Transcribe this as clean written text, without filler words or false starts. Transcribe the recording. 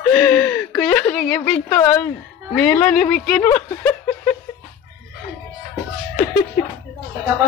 Kuya, kay epekto ang Milo ni Mikin mo.